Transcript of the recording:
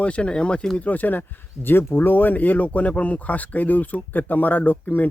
હોય છે ને, એમાંથી મિત્રો છે ને જે ભૂલો હોય ને એ લોકોને પણ હું ખાસ કહી દઉં છું કે તમારા ડોક્યુમેન્ટ.